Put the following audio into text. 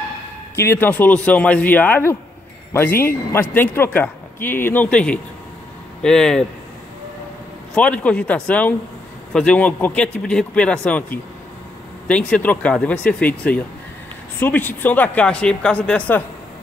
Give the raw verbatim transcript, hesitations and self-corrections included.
Queria ter uma solução mais viável, mas, mas tem que trocar. Aqui não tem jeito. É, fora de cogitação, fazer uma, qualquer tipo de recuperação aqui. Tem que ser trocado e vai ser feito isso aí, ó. Substituição da caixa aí por causa dessa.